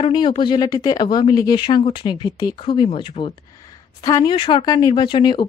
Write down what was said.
কারণেই উপজেলাটিতে আওয়ামী লীগের সাংগঠনিক ভিত্তি খুবই মজবুত। স্থানীয় সরকার নির্বাচনে।